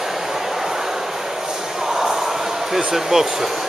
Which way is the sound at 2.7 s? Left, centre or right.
Centre.